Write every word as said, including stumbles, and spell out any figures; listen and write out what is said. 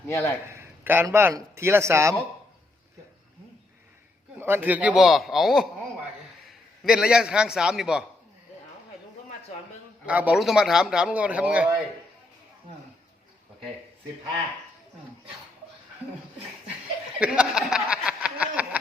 เนี่ยแหละ การบ้านทีละสามมันถือกอยู่บ่เอา อ๋อว่า เว้นระยะห่างสามนี่บ่ เออเอาให้ลุงโทมัสสอนเบิ่ง เอาบอกลุงโทมัสถามถามลุงโทมัสทำไง โอ้ยโอเคสิบห้า